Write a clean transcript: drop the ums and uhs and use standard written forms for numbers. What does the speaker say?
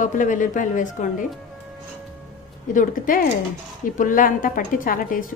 పోపులో వెల్లుల్లిపాయలు వేసుకోండి. ఇది ఉడికితే ఈ పుల్ల అంతా పట్టి చాలా టేస్ట్.